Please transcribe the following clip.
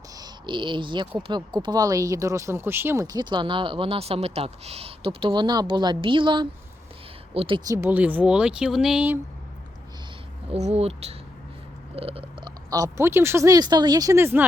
Я купувала її дорослим кущем, і квітла вона саме так. Тобто вона була біла, отакі були волоті в неї. От. А потім, що з нею стало, я ще не знаю.